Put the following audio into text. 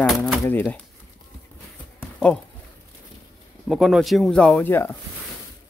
Nó là cái gì đây? Ồ, một con nồi chiên không dầu chị ạ.